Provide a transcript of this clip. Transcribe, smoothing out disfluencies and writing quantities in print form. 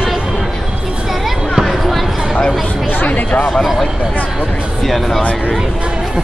I wish you would drop. I don't like that. Yeah, no, I agree.